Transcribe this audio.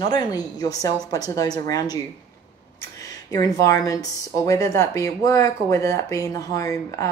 Not only yourself, but to those around you, your environment, or whether that be at work or whether that be in the home.